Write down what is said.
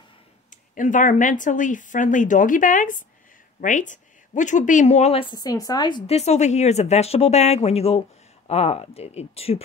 Environmentally friendly doggy bags, right? Which would be more or less the same size. This over here is a vegetable bag when you go to